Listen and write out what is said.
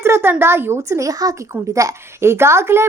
ಚಿತ್ರತಂಡ ಯೋಜನೆ ಹಾಕಿಕೊಂಡಿದೆ. ಈಗಾಗಲೇ.